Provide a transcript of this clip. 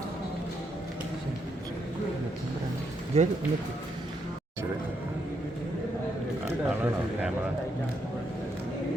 Joel ഒന്ന്. ആളാണോ camera?